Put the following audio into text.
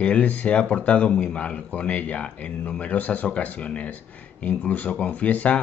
Que él se ha portado muy mal con ella en numerosas ocasiones. Incluso confiesa.